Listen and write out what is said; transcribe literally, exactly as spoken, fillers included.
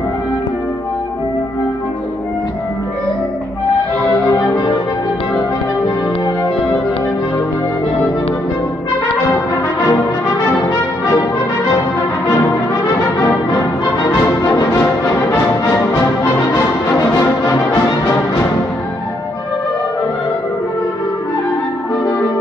(no speech)